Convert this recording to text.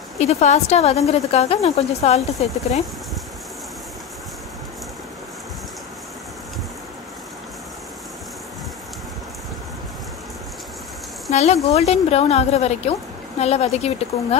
இது ஃபாஸ்ட்டாக வதங்குறதுக்காக நான் கொஞ்சம் சால்ட்டு சேர்த்துக்கிறேன். நல்லா கோல்டன் ப்ரௌன் ஆகுற வரைக்கும் நல்லா வதக்கி விட்டுக்கோங்க.